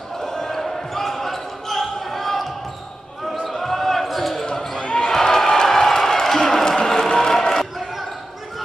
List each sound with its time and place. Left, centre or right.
0.2 s basketball bounce: centre
3.4 s basketball bounce: centre
4.7 s basketball bounce: left
5.0 s a sound: centre